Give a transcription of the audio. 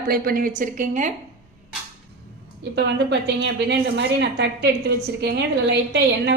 Apply பண்ணி வச்சுருக்கேங்க. இப்போ வந்து பார்த்தீங்க அப்படின்னா இந்த மாதிரி நான் தட்டு எடுத்து வச்சுருக்கேங்க. இதில் லைட்டாக எண்ணெய்.